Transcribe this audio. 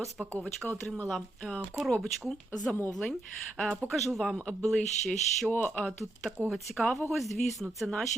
Розпаковочка, отримала коробочку замовлень. Покажу вам ближче, що тут такого цікавого. Звісно, це наші.